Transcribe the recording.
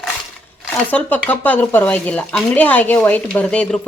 ಸ್ವಲ್ಪ ಕಪ್ಪಾದರೂ ಪರವಾಗಿಲ್ಲ, ಅಂಗಡಿ ಹಾಗೆ ವೈಟ್ ಬರದೇ ಇದ್ರೂ.